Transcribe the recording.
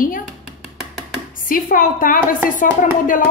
Se faltar, vai ser só pra modelar.